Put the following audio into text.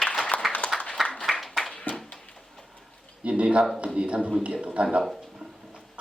ยินดีครับยินดีท่านผู้มีเกียรติทุกท่านครับ